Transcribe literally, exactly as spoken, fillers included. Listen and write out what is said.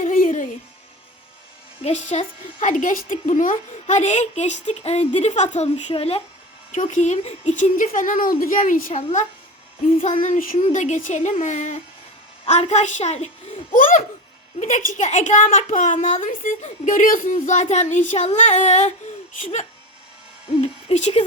Hayır hayır. Geçeceğiz. Hadi geçtik bunu. Hadi geçtik. Ee, drift atalım şöyle. Çok iyiyim. İkinci falan olacağım inşallah. İnsanların şunu da geçelim. Ee, arkadaşlar. Oğlum bir dakika, ekrana bakmamam lazım. Siz görüyorsunuz zaten inşallah. Ee, şunu ışık.